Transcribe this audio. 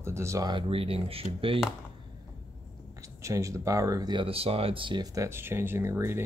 The desired reading should be. Change the bar over the other side, see if that's changing the reading.